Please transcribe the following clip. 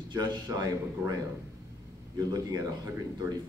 Just shy of a gram, you're looking at 134.